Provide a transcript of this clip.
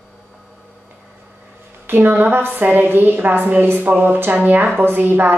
Kino Nova v Seredi vás, milí spoluobčania, pozýva.